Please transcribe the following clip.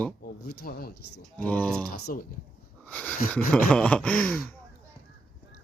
어, 물통 하나만 줬어. 와. 계속 잤어 그냥.